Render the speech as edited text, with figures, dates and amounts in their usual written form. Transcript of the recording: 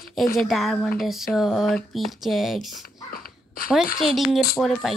এই যে ডায়মন্ডের সোর্ড, পিকেক্স, অনেক ট্রেডিং এর পরে পাই।